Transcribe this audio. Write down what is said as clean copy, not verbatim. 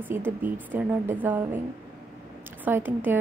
See the beads, they're not dissolving. So I think they're